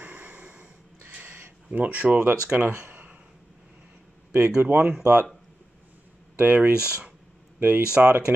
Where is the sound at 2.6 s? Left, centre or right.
Right.